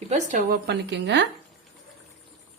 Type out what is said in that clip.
இப்போ stove off பண்ணிக்கோங்க.